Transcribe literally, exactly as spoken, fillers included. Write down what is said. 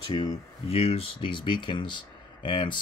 to use these beacons and